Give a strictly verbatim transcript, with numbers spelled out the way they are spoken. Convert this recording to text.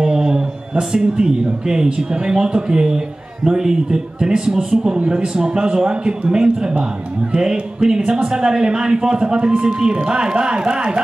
Da sentire, ok? Ci terrei molto che noi li te- tenessimo su con un grandissimo applauso anche mentre ballano, ok? Quindi iniziamo a scaldare le mani, forza, fateli sentire, vai, vai, vai, vai!